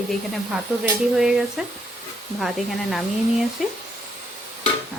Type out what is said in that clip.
এখানে ভাতও রেডি হয়ে গেছে, ভাত এখানে নামিয়ে নিয়েছি।